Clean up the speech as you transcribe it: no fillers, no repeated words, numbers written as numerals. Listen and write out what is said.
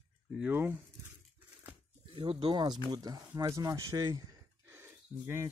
E eu dou umas mudas, mas eu não achei ninguém.